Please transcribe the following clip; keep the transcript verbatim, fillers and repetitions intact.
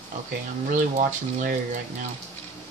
Okay, I'm really watching Larry right now.